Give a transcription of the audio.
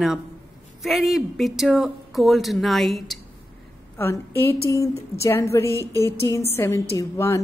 A very bitter cold night on 18th January 1871,